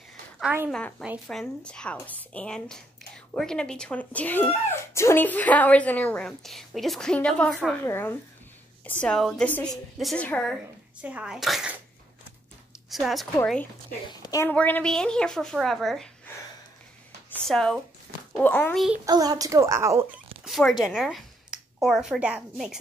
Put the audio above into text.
I'm at my friend's house, and we're gonna be doing 24 hours in her room. We just cleaned up all her room. So this is her. Say hi. So that's Corey. And we're gonna be in here for forever. So we're only allowed to go out for dinner or if her dad makes